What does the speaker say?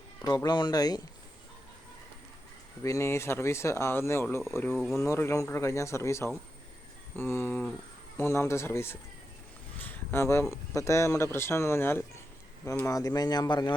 Problem ഉണ്ടായി. പിന്നെ ഈ സർവീസ് ആകുന്നേ ഉള്ളൂ. ഒരു 300 കിലോമീറ്റർ കഴിഞ്ഞാൽ സർവീസാവും, മൂന്നാമത്തെ സർവീസ്. അപ്പം ഇപ്പോഴത്തെ നമ്മുടെ പ്രശ്നം എന്ന് പറഞ്ഞാൽ, ഇപ്പം ആദ്യമേ ഞാൻ പറഞ്ഞ.